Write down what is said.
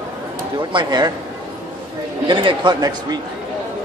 Do you like my hair? I'm gonna get cut next week.